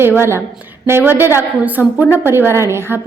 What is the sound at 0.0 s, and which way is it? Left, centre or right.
A woman's voice, right.